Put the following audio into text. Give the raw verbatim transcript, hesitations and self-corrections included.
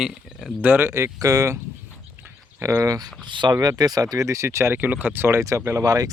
दर एक सहाव्या ते सातव्या दिवशी चार किलो खत सोडायचं आपल्याला बारा एक.